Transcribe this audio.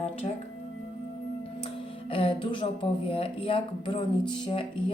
Raczek. Dużo powie, jak bronić się.